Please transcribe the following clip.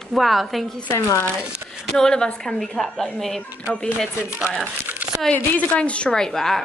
Wow, thank you so much. Not all of us can be clapped like me. I'll be here to inspire. So these are going straight back.